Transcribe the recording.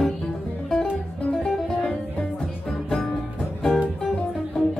(no speech)